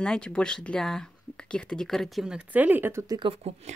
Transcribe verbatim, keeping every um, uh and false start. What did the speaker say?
Знаете, больше для каких-то декоративных целей эту тыковку.